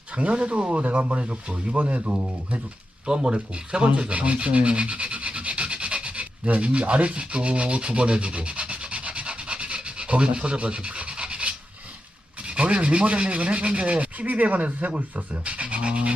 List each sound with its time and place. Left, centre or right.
0.1 s speech: right
0.3 s speech: right
1.5 s speech: right
1.7 s rub: right
3.1 s speech: right
4.1 s rub: right
6.1 s rub: right
15.1 s rub: right